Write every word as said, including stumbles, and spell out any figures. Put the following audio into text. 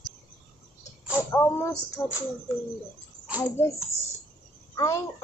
I almost cut my finger. I just, I.